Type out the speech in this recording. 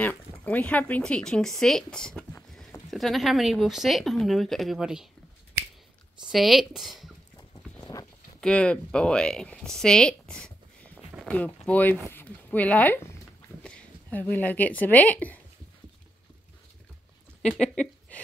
Now, we have been teaching sit. So I don't know how many will sit. Oh no, we've got everybody. Sit. Good boy. Sit. Good boy, Willow. Willow gets a bit.